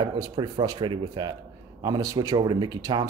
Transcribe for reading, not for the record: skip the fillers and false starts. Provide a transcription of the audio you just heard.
I was pretty frustrated with that. I'm going to switch over to Mickey Thompson.